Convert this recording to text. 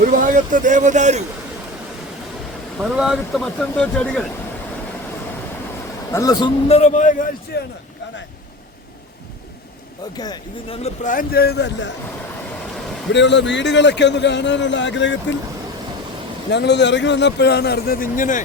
ഒരു ഭാഗത്ത് ദേവദാരു, മറുഭാഗത്ത് മറ്റെന്തോ ചെടികൾ. നല്ല സുന്ദരമായ കാഴ്ചയാണ് കാണാൻ. ഓക്കെ, ഇത് ഞങ്ങൾ പ്ലാൻ ചെയ്തതല്ല. ഇവിടെയുള്ള വീടുകളൊക്കെ ഒന്ന് കാണാനുള്ള ആഗ്രഹത്തിൽ ഞങ്ങളത് ഇറങ്ങി വന്നപ്പോഴാണ് അറിഞ്ഞത് ഇങ്ങനെ.